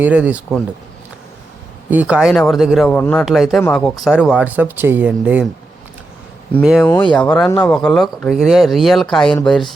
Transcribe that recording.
మీరే తీసుకోండి. ఈ కాయిన్ ఎవరి దగ్గర ఉన్నట్లయితే మాకు ఒకసారి వాట్సాప్ చేయండి. మేము ఎవరన్నా ఒకళ్ళు real coin buyers.